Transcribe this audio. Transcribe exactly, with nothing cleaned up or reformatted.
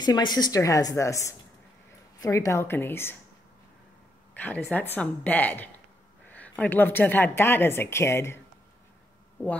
See, my sister has this. Three balconies. God, is that some bed? I'd love to have had that as a kid. Wow.